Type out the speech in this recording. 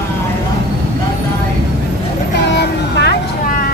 เป็นบ้าจา